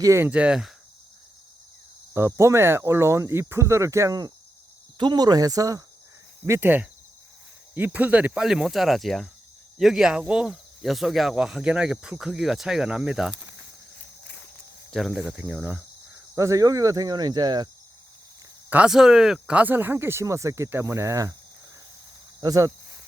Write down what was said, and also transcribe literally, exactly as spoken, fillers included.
여기에 이제 어, 봄에 올라온 이 풀들을 그냥 둠으로 해서 밑에 이 풀들이 빨리 못 자라지야. 여기하고 여속하고 확연하게 풀 크기가 차이가 납니다. 저런 데 같은 경우는. 그래서 여기 같은 경우는 이제 갓을, 갓을 함께 심었었기 때문에 그래서.